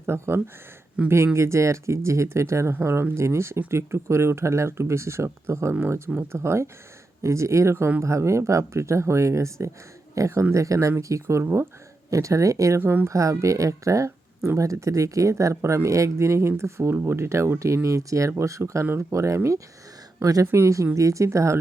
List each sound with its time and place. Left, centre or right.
0.0 s speech: right
12.8 s speech: right
13.1 s speech: right
20.5 s speech: right